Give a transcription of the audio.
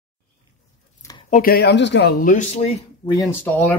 Okay, I'm just going to loosely reinstall